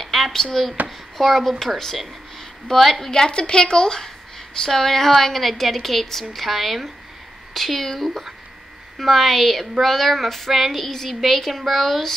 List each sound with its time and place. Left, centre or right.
0.0 s a sound: centre
0.3 s a woman's voice: centre
2.7 s a woman's voice: centre
3.1 s a woman's voice: left
4.6 s a woman's voice: centre
10.9 s a woman's voice: centre